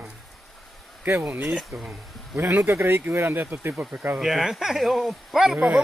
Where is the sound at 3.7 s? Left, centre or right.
Centre.